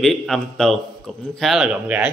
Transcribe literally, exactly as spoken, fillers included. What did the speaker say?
Bếp âm tường cũng khá là rộng rãi.